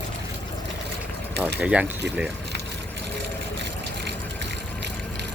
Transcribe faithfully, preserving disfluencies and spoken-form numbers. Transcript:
ต่อใช้ยางขีดเลยอะ